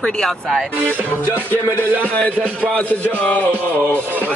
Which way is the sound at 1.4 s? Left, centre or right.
Left.